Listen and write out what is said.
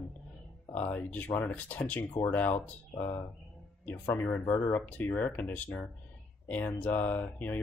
You just run an extension cord out, from your inverter up to your air conditioner, and